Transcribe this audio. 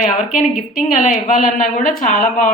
ఎవరికైనా గిఫ్టింగ్ అలా ఇవ్వాలన్నా కూడా చాలా బాగుంటుంది.